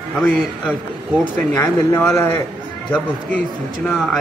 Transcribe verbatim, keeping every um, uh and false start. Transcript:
हमें कोर्ट से न्याय मिलने वाला है। जब उसकी सूचना।